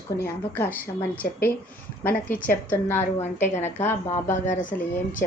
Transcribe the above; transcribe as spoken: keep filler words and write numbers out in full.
అవకాశం అని చెప్పి మనకి చెప్తున్నారు. అంటే గనక బాబా గారు అసలు ఏం చెప్.